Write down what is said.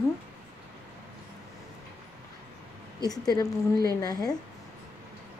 हूँ। इसी तरह भून लेना है।